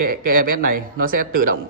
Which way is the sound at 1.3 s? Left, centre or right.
Right.